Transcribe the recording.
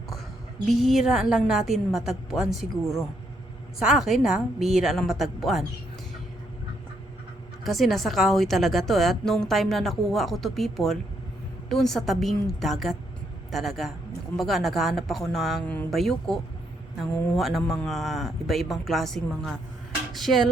Bihira lang natin matagpuan siguro. Sa akin ha, bihira lang matagpuan. Kasi nasa kahoy talaga to. At nung time na nakuha ko to, people, doon sa tabing dagat talaga. Kumbaga, naghahanap ako ng bayuko, nangunguha ng mga iba-ibang klaseng mga shell.